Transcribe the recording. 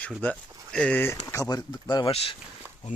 Şurada kabarıklıklar var.